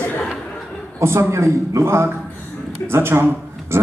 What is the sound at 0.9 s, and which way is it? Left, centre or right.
A man's voice, right.